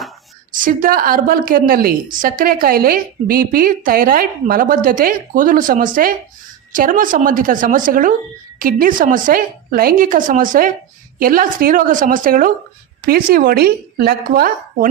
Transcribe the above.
ಸಿದ್ಧ ಹರ್ಬಲ್ ಕೇರ್ನಲ್ಲಿ ಸಕ್ಕರೆ ಕಾಯಿಲೆ, ಬಿಪಿ, ಥೈರಾಯ್ಡ್, ಮಲಬದ್ಧತೆ, ಕೂದಲು ಸಮಸ್ಯೆ, ಚರ್ಮ ಸಂಬಂಧಿತ ಸಮಸ್ಯೆಗಳು, ಕಿಡ್ನಿ ಸಮಸ್ಯೆ, ಲೈಂಗಿಕ ಸಮಸ್ಯೆ, ಎಲ್ಲ ಸ್ತ್ರೀರೋಗ ಸಮಸ್ಯೆಗಳು, ಪಿಸಿಒಡಿ, ಲಕ್ವ.